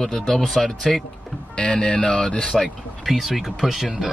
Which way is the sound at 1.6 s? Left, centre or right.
Centre.